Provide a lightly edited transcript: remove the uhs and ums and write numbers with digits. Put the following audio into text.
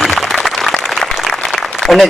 અને.